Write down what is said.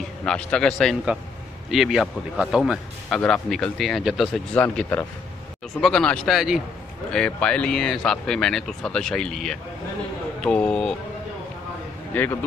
नाश्ता कैसा है इनका ये भी आपको दिखाता हूँ मैं, अगर आप निकलते हैं जद्दा से जज़ान की तरफ। तो सुबह का नाश्ता है जी, पाए लिए हैं, साथ में मैंने तो सादा शाही ली है। तो एक।